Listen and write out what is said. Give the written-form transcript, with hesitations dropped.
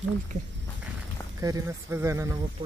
Мульки. Карі нас везе на нову.